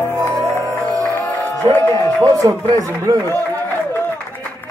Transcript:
Johnny Cash, Folsom Prison Blues.